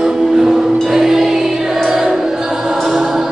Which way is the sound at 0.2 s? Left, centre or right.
Centre.